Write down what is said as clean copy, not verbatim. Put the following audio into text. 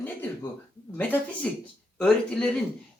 Nedir bu? Metafizik öğretilerin.